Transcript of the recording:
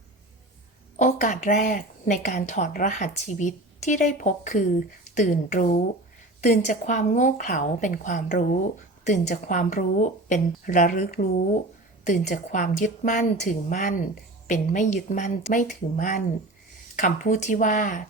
โอกาสแรกในการถอดรหัสชีวิตที่ได้พบคือ ตื่นรู้ ตื่นจากความโง่เขลาเป็นความรู้ ตื่นจากความรู้เป็นระลึกรู้ ตื่นจากความยึดมั่นถือมั่น เป็นไม่ยึดมั่นไม่ถือมั่น คำพูดที่ว่า